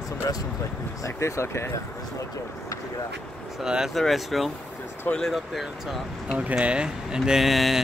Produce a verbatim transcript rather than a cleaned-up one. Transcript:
Some restrooms like these. Like this, okay. Yeah, there's no joke. Check it out. So that's the restroom. There's toilet up there on top. Okay, and then.